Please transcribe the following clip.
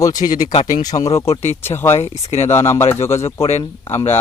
বলছি, যদি কাটিং সংগ্রহ করতে ইচ্ছে হয় স্ক্রিনে দেওয়া নাম্বারে যোগাযোগ করেন, আমরা।